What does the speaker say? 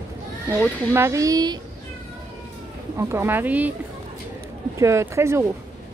On retrouve Marie. Encore Marie. Donc 13 euros.